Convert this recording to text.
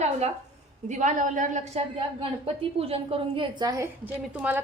लावला. दिवा लावल्यावर लक्षात घ्या, गणपती पूजन करून घ्यायचं आहे, जे मी तुम्हाला.